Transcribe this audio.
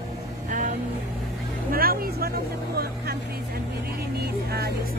Malawi is one of the poor countries and we really need your